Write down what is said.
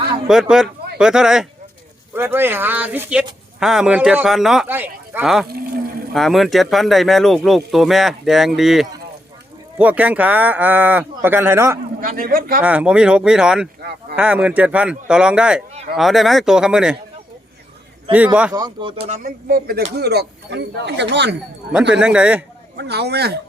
เปิดเท่าไหร่ เปิดไว้57 57,000เนาะ ได้ครับ เอา57,000ได้แม่ลูกลูกตัวแม่แดงดี พวกแข้งขาประกันให้เนาะ กันในรถครับ บ่มีถกมีถอน ครับ 57,000ต่อรองได้ เอาได้ไหมตัวคำมือนี่มีอีกบ่ สองตัวตัวนั้นมันบ่เป็นแต่คือดอก มันจากนอน มันเป็นยังไง มันเหงาไหม